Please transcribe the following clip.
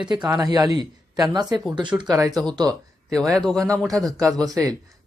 येथे का नाही आली? त्यांनाच हे फोटोशूट करायचं होतं. तेव्हा या दोघांना मोठा धक्काच बसेल.